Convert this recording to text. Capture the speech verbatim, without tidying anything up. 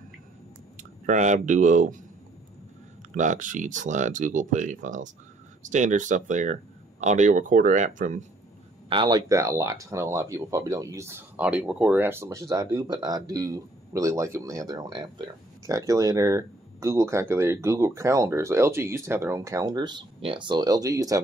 Drive, Duo, Doc Sheet, Slides, Google Pay, Files. Standard stuff there. Audio recorder app from, I like that a lot. I know a lot of people probably don't use audio recorder apps as much as I do, but I do really like it when they have their own app there. Calculator, Google Calculator, Google Calendar. So L G used to have their own calendars. Yeah, so L G used to have